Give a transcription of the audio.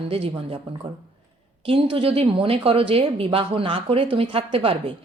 জীবনযাপন করো। কিন্তু যদি মনে করো যে বিবাহ না করে তুমি থাকতে পারবে।